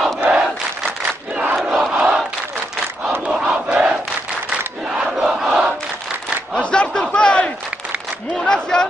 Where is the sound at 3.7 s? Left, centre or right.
Centre.